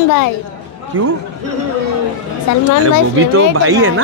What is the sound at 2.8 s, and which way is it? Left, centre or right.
Speech, right.